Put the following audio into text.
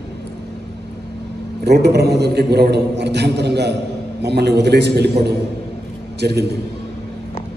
Road ప్రమాదానికి గురవడం, అర్ధాంతరంగా మమ్మల్ని వదిలేసి వెళ్ళిపోవడం జరిగింది.